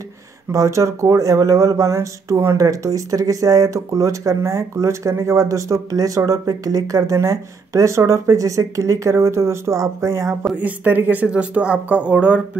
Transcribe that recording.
Voucher code available balance 200। तो इस तरीके से आएगा तो क्लोज करना है। क्लोज करने के बाद दोस्तों प्लेस ऑर्डर पे क्लिक कर देना है। प्लेस ऑर्डर पे जैसे क्लिक करोगे तो दोस्तों आपका यहाँ पर इस तरीके से दोस्तों आपका ऑर्डर।